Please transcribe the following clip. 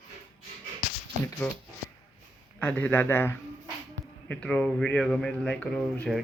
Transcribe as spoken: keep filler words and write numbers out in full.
મિત્રો, આજે દાદા. મિત્રો, વિડીયો ગમે તો લાઈક કરો, શેર.